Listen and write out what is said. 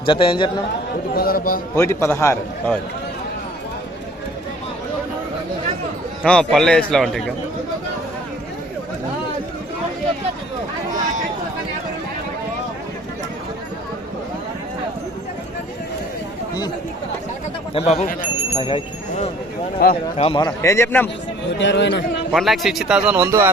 జత ఏం చెప్పినాం? 1.16. ఓకే. పళ్ళు వేసిలా ఉంటాయి ఇంకా. ఏం బాబు, హాయ్ హాయ్. మన ఏం చెప్పినాం? 1,60,000 1.